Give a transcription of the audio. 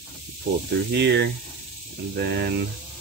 Pull it through here, and then